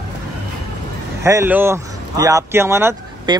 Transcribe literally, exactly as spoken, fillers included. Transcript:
Hello, ये आपकी अमानत।